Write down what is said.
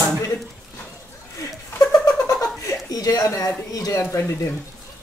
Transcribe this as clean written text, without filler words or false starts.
EJ unfriended him.